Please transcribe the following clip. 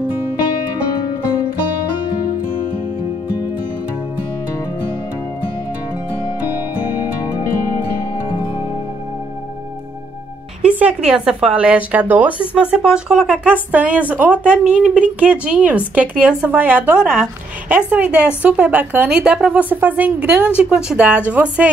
E se a criança for alérgica a doces, você pode colocar castanhas ou até mini brinquedinhos, que a criança vai adorar. Essa é uma ideia super bacana e dá para você fazer em grande quantidade. Você